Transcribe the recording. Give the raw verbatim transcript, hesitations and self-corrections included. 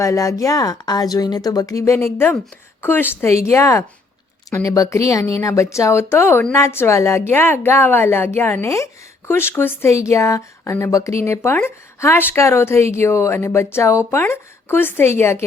લાગ્યા. આ જોઈને તો બકરીબેન એકદમ ખુશ થઈ ગયા અને બકરી અને એના બચ્ચાઓ તો નાચવા લાગ્યા, ગાવા લાગ્યા અને ખુશ ખુશ થઈ ગયા અને બકરીને પણ હાશકારો થઈ ગયો અને બચ્ચાઓ પણ ખુશ થઈ ગયા કે.